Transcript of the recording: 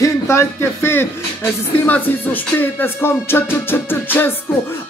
Kindheit gefehlt. Es ist niemals nicht so spät, es kommt Cesco.